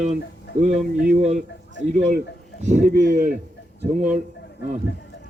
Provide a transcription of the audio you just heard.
음 2월 1월 12일 정월.